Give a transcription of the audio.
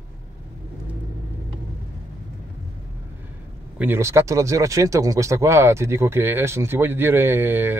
Quindi lo scatto da 0 a 100 con questa qua ti dico che adesso non ti voglio dire.